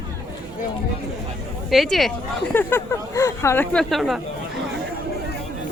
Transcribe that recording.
এই যে হারাই ফেললাম না।